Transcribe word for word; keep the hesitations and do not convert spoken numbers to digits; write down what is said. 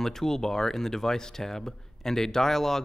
The toolbar in the Device tab, and a dialog.